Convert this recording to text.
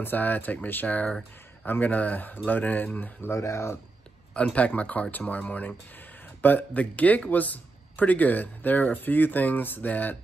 Inside, take me a shower. I'm gonna load in, load out, unpack my car tomorrow morning. But the gig was pretty good. There are a few things that